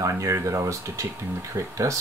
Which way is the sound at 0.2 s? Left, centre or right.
Right.